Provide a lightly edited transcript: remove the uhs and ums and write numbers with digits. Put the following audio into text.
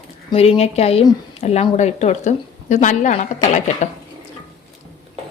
മുരിങ്ങയ്ക്കായും എല്ലാം കൂടെ ഇട്ട് കൊടുത്ത് ഇത് നല്ല കണക്ക് തിളക്കട്ടെ.